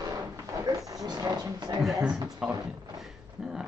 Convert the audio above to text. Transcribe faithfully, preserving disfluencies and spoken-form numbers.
Just stretching, sorry guys. It's all good. Yeah.